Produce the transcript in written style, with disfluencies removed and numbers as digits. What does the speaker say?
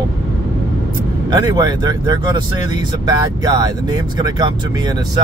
Anyway, they're going to say that he's a bad guy. The name's going to come to me in a second.